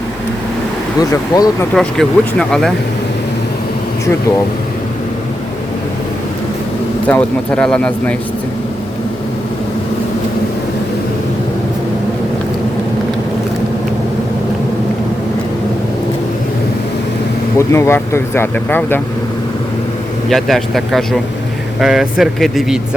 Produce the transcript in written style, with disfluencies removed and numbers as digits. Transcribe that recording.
Дуже холодно, трошки гучно, але чудово. Це от моцарела на знижці. Одну варто взяти, правда? Я теж так кажу. Сирки дивіться.